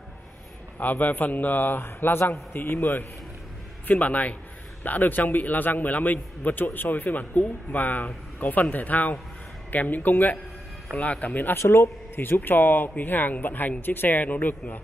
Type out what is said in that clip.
Về phần la răng thì i10 phiên bản này đã được trang bị la răng 15 inch vượt trội so với phiên bản cũ và có phần thể thao kèm những công nghệ là cảm biến áp suất lốp thì giúp cho quý khách hàng vận hành chiếc xe nó được.